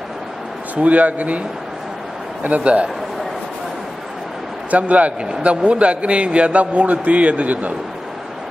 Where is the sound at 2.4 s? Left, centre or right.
Right.